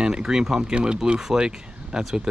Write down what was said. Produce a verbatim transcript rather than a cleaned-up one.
And green pumpkin with blue flake. That's what